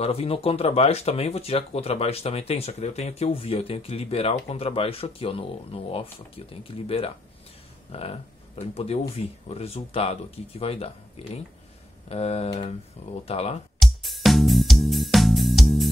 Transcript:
Agora eu vim no contrabaixo também, vou tirar que o contrabaixo também tem, só que daí eu tenho que ouvir, eu tenho que liberar o contrabaixo aqui, ó, no off aqui, eu tenho que liberar, né? Para mim poder ouvir o resultado aqui que vai dar, ok? Vou voltar lá.